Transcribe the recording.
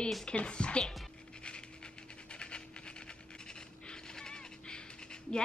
These can stick. Yeah.